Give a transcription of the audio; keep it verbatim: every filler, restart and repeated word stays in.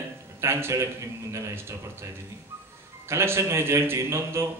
Thanks ಹೇಳೋಕ್ಕೆ ನಿಮ್ಮ ಮುಂದೆ ನಾನು ಇಷ್ಟಪಡ್ತಾ ಇದ್ದೀನಿ. ಕಲೆಕ್ಷನ್ ವೈಸ್ ಹೇಳ್ತೀವಿ ಇನ್ನೊಂದು.